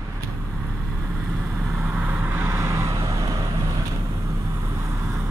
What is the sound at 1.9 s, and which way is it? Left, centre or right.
Vehicle, right.